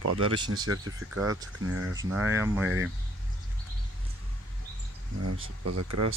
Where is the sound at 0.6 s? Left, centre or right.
Right.